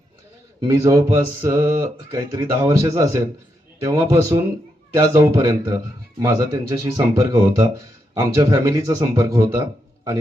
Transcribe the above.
मी जवळपास काहीतरी 10 वर्षाचा असेल तेव्हापासून त्या जाऊपर्यंत माझा त्यांच्याशी संपर्क होता, आमच्या फॅमिलीचा संपर्क होता. आणि.